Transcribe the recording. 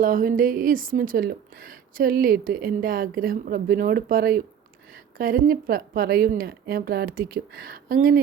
അള്ളാഹുവിന്റെ ഈ ഇസ്മ ചൊല്ലും. ചൊല്ലിയിട്ട് എന്റെ ആഗ്രഹം റബ്ബിനോട് പറയും, കരഞ്ഞ് പറയും, ഞാൻ പ്രാർത്ഥിക്കും. അങ്ങനെ.